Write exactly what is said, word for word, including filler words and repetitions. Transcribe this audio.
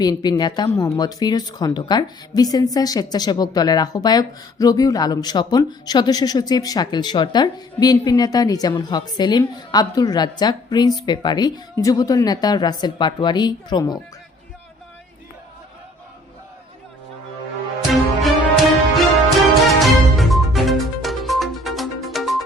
বিএনপির নেতা মোহাম্মদ ফিরোজ খন্দকার, ভিসেন্সা স্বেচ্ছাসেবক দলের আহ্বায়ক রবিউল আলম স্বপন, সদস্য সচিব শাকিল সর্দার, বিএনপির নেতা নিজামুল হক সেলিম, আব্দুল রাজ্জাক, প্রিন্স পেপারি, যুবদল নেতা রাসেল পাটোয়ারি প্রমুখ।